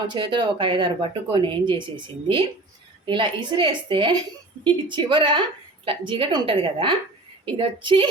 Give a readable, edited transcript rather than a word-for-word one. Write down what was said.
చేతిలో ఒక 5-6 పట్టుకొని ఏం చేసేసింది, ఇలా ఇసిరేస్తే ఈ చివర ఇట్లా జిగట ఉంటుంది కదా, ఇది వచ్చి.